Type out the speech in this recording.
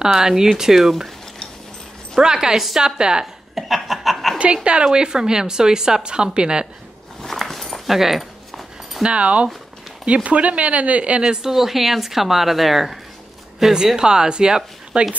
On YouTube. Barakai, stop that. Take that away from him so he stops humping it. Okay. Now, you put him in and his little hands come out of there. His paws, yep. Like